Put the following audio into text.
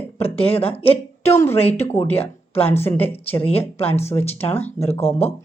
പ്രത്യേകത ഏറ്റവും റേറ്റ് കൂടിയ പ്ലാന്റ്സിന്റെ ചെറിയ പ്ലാന്റ്സ് വെച്ചിട്ടാണ് ഇന്നൊരു കോംബോ.